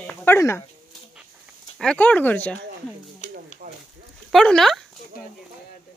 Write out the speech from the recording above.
ପଢୁନ? ଆଉ କ'ଣ କରୁଛ? ପଢୁନ?